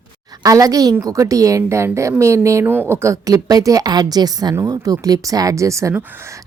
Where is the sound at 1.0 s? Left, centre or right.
Right.